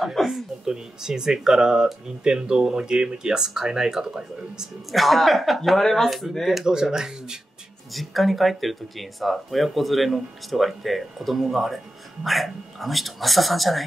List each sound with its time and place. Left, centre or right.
0.0 s speech: centre
0.7 s speech: centre
4.9 s speech: centre
6.6 s speech: centre
7.9 s speech: centre